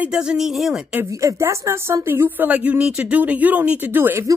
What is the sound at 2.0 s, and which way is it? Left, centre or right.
Speech, right.